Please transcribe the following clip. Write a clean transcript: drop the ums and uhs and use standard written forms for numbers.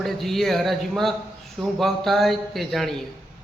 આપણે જઈએ હરાજીમાં, શું ભાવ થાય તે જાણીએ.